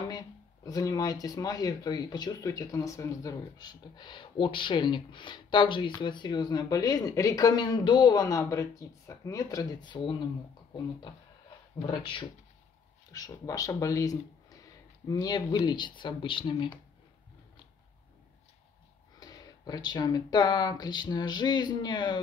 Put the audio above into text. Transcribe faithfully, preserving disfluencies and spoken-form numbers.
Занимаетесь магией, то и почувствуете это на своем здоровье. Что отшельник. Также, если у вас серьезная болезнь, рекомендовано обратиться к нетрадиционному какому-то врачу. Потому что ваша болезнь не вылечится обычными врачами. Так, личная жизнь.